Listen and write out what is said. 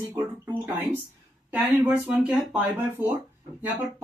Equal to 2 times tan inverse 1 क्या है pi by 4, यहाँ पर।